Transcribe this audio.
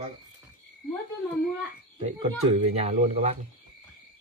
Đấy, con chửi về nhà luôn các bác.